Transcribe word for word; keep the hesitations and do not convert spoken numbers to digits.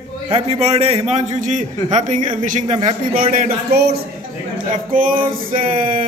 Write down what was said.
Happy birthday, Himanshu ji. Happy, wishing them happy birthday, and of course, of course. Uh,